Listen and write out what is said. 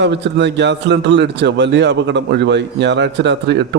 സ്ഥാപിച്ചിരുന്ന gas സിലിണ്ടറിൽ ഇടിച്ച് വലിയ അപകടം ഒഴിവായി. ഞായറാഴ്ച രാത്രി 8.